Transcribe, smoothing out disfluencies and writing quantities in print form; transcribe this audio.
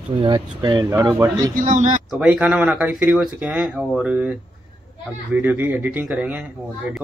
तो ये आ चुका है लाडू बाटी। तो भाई खाना वाना खा के फ्री हो चुके हैं और अब वीडियो की एडिटिंग करेंगे। और।